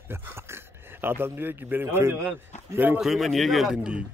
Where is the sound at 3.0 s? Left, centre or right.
Centre.